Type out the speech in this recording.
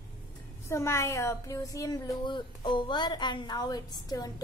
So my Plusium blew over and now it's turned to